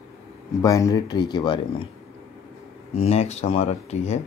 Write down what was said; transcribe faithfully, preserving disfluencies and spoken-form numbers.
Binary tree के बारे में। नेक्स्ट हमारा ट्री है।